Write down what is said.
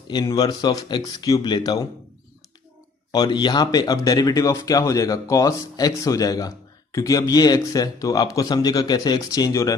Inverse of x cube लेता हूँ और यहाँ पे अब डेरिवेटिव ऑफ क्या हो जाएगा, कॉस एक्स हो जाएगा, क्योंकि अब ये एक्स है तो आपको समझेगा कैसे एक्स चेंज हो रहा है।